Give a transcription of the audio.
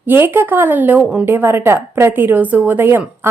ఏకకాలంలో ఉండేవారట. ప్రతిరోజు ఉదయం